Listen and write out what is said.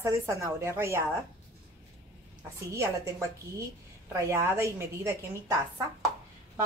De zanahoria rallada. Así, ya la tengo aquí rallada y medida aquí en mi taza.